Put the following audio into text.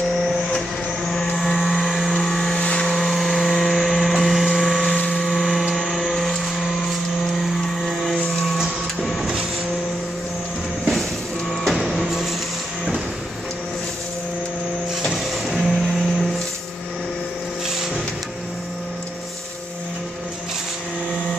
(no speech)